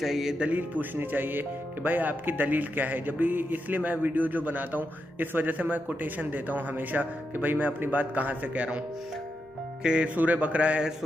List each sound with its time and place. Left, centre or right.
0.0 s speech: centre
0.5 s speech: right
9.8 s speech: centre